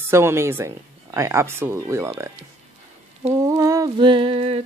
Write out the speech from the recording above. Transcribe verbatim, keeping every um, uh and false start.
So amazing. I absolutely love it. Love it.